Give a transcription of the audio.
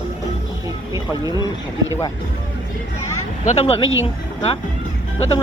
พี่ขอยืมของพี่ดีกว่า รถตำรวจไม่ยิงฮะ รถตำรวจ